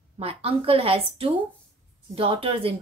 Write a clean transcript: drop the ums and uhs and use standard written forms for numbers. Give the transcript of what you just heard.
My uncle has two daughters in